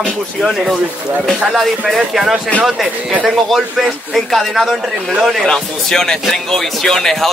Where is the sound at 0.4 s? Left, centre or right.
Centre.